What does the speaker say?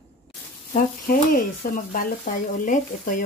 Okay, so magbalot tayo ulit. Ito yung